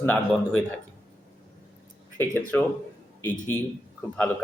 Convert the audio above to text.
নাক বন্ধ হয়ে থাকে, সেক্ষেত্রেও এই ঘি খুব ভালো।